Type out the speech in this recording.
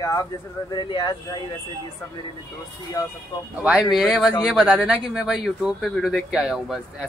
आप जैसे मेरे लिए आज भाई, वैसे ये सब मेरे लिए दोस्त ही है और सबको भाई मेरे बस ये बता देना कि मैं भाई यूट्यूब पे वीडियो देख के आया हूँ बस।